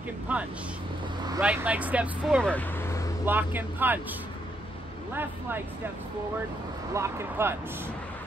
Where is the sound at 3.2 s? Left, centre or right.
Centre.